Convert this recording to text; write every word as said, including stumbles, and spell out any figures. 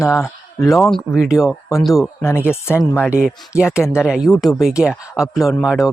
Long video ಒಂದು ನನಗೆ send ಮಾಡಿ, ಯಾಕೆಂದರೆ ಯೂಟ್ಯೂಬಿಗೆ ಅಪ್ಲೋಡ್ ಮಾಡೋ.